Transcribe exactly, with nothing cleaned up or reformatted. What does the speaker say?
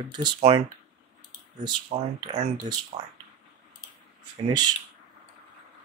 This point, this point and this point. Finish.